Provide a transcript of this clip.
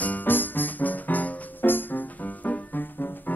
(no speech)